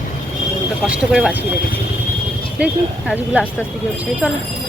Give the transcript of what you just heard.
ওটা কষ্ট করে বাঁচিয়ে রেখেছি। দেখি গাছগুলো আস্তে আস্তে গিয়ে উঠছে। চলো।